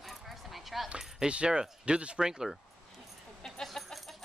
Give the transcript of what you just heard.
My purse in my truck. Hey, Sarah, do the sprinkler.